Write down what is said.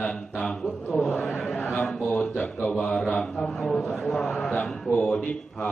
นันตัง พุทโธ ธัมโมจักกวารัง ธัมโมจักกวารัง สังโฆนิพพา